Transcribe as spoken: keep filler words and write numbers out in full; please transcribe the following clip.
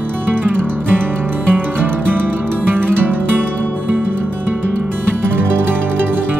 (no speech)